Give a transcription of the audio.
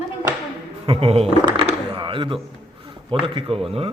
야, 이것도 어떻게 거는?